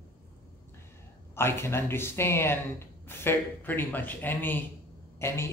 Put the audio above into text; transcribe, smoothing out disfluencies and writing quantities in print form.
I can understand pretty much any